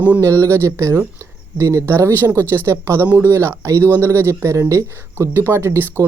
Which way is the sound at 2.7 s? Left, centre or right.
Right.